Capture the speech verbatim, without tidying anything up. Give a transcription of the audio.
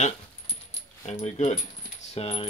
And we're good. So.